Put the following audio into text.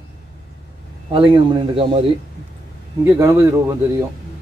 ஆலிங்கனம் பண்ணிட்டு இருக்க மாதிரி. இங்கே கணபதி ரூபம் தெரியும்.